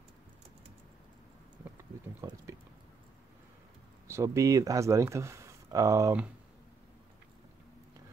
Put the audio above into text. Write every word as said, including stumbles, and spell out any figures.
We can call it B. So B has the length of um,